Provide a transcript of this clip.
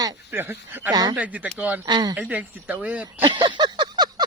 เดี๋ยวอันนั้นแดงจิตรกร ไอ้แดงจิตเวช